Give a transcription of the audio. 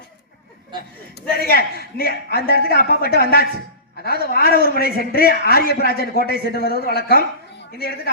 சரிங்க, நீ அந்த இடத்துக்கு அப்பா மட்டும் வந்தாச்சு. அதாவது வார ஒரு முறை சென்று ஆரியப்பராஜன் கோட்டை சென்று வருவது வழக்கம். இந்த இடத்துக்கு.